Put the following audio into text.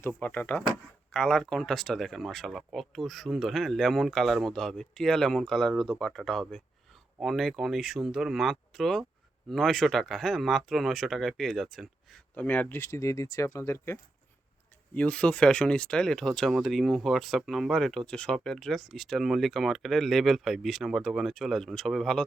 দোপাট্টাটা কালার কন্ট্রাস্টটা দেখেন মাশাআল্লাহ কত সুন্দর। হ্যাঁ, লেমন কালার মধ্যে হবে, টিয়া লেমন কালারের দোপাট্টাটা হবে, অনেক অনেক সুন্দর। মাত্র 900 টাকা। হ্যাঁ, মাত্র 900 টাকায় পেয়ে যাচ্ছেন। তো আমি অ্যাড্রেসটি দিয়ে দিচ্ছি আপনাদেরকে, ইউসুফ ফ্যাশন স্টাইল, এটা হচ্ছে আমাদের imo WhatsApp number, এটা হচ্ছে shop address, eastern Mallika মার্কেটের লেভেল 5 20 নম্বর দোকানে চলে আসবেন। সবাই ভালো।